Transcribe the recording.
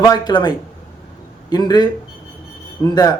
செவ்வாய்க்கிழமை இன்று இந்த